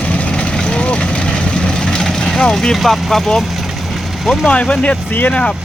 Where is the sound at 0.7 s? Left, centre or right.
Left.